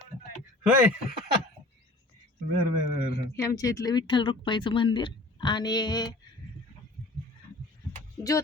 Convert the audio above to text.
होय, बर बर बर. हे आमच्या इथलं विठ्ठल रुक्माईचं मंदिर आणि ज्योत.